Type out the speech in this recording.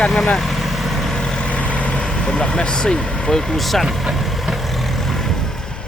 กันครับนะ สำหรับแมสซี่เฟอร์กูสัน